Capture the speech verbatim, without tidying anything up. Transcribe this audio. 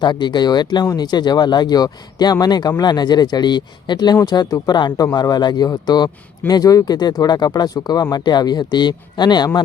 થાકી ગયો એટલે હું નીચે જવા લાગ્યો. ત્યાં મને કમલા નજરે ચડી એટલે હું છત ઉપર આંટો મારવા લાગ્યો હતો. મેં જોયું કે તે થોડા કપડાં સૂકવવા માટે આવી હતી અને અમારા.